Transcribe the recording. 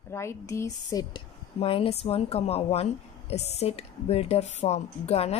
Write the set -1, 1 is set builder form. கன.